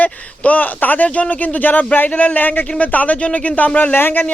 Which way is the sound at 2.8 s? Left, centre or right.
Left.